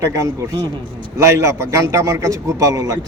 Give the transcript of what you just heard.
একটা গান করছে লাইলা আপা, গানটা আমার কাছে খুব ভালো লাগছে।